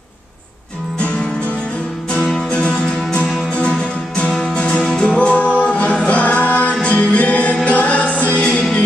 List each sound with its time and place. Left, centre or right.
2.5 s music: left